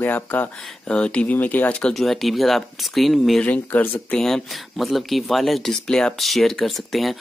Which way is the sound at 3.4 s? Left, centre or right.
Left.